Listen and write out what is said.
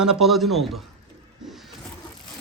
Tane paladin oldu.